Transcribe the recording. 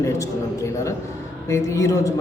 నేర్చుకున్నాం ప్రియులారా. ఇది ఈరోజు.